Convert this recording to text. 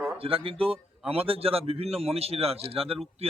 যেটা কিন্তু আমাদের যারা বিভিন্ন মনীষীরা আছে, যাদের উক্তি।